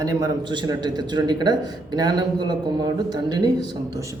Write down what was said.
అని మనం చూసినట్టయితే చూడండి, ఇక్కడ జ్ఞానం గల కుమారుడు తండ్రిని సంతోషం.